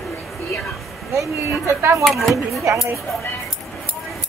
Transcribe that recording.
你唔食得，我唔會勉強你。